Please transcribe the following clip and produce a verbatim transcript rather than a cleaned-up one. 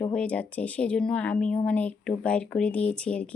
হয়ে যাচ্ছে, সেজন্য আমিও মানে একটু বাইর করে দিয়েছি আর কি।